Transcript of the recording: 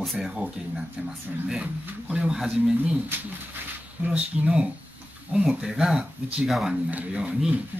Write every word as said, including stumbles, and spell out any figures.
正方形になってますんで、これをはじめに風呂敷の表が内側になるように。